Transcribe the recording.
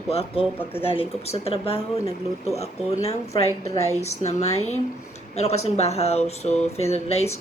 Po ako, pagkagaling ko po sa trabaho, nagluto ako ng fried rice na may, meron kasing bahaw. So, fried rice.